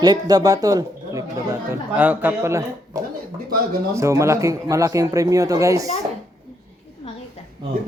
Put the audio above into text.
Flip the bottle. Flip the bottle. Ah, cup pala. Di ba ganon? So malaking malaking premyo to, guys. Makita. Oh.